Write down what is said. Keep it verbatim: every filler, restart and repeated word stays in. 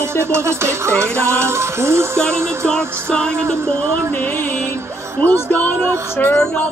Te voy a esperar. Who's got in the dark sign in the morning? Who's gonna turn up?